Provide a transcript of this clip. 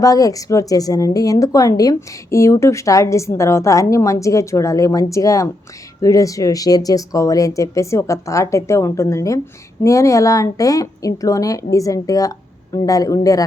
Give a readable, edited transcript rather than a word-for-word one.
బాగా ఎక్స్ప్లోర్ చేశానండి. ఎందుకు అండి, ఈ యూట్యూబ్ స్టార్ట్ చేసిన తర్వాత అన్నీ మంచిగా చూడాలి, మంచిగా వీడియోస్ షేర్ చేసుకోవాలి అని చెప్పేసి ఒక థాట్ అయితే ఉంటుందండి. నేను ఎలా అంటే ఇంట్లోనే డీసెంట్గా ఉండాలి, ఉండే.